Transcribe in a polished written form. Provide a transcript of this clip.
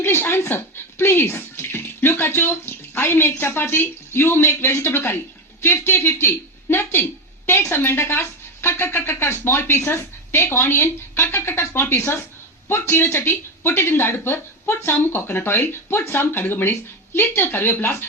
English answer, please. Look at you. I make chapati, you make vegetable curry. 50-50. Nothing. Take some vendakas, cut, cut, cut, cut, cut, small pieces. Take onion, cut, cut, cut, cut, small pieces. Put china chatti, put it in the adupu, put some coconut oil, put some kadugumanis, little karvepilas.